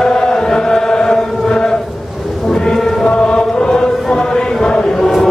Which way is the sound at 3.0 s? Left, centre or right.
Left.